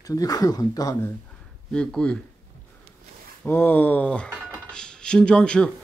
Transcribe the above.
这一柜很大呢，一柜。哦，新装修。